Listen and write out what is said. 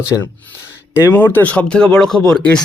আছেন। এই মুহূর্তে সবথেকে বড় খবর,